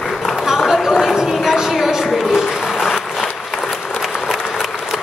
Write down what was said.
ქალბატონი თინა შიოშვილი.